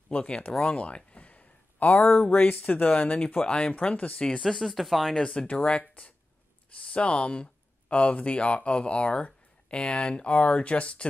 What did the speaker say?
Looking at the wrong line. R raised to the, and then you put I in parentheses, this is defined as the direct sum of r, and r just to